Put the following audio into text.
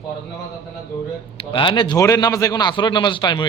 হ্যাঁ, ঝোরের নামাজ এখন আসরের নামাজ টাইম হয়ে।